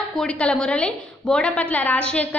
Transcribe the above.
Kudikala Murali, Bodapatla Rajasekhar.